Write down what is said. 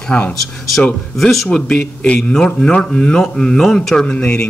Counts. So this would be a non-terminating.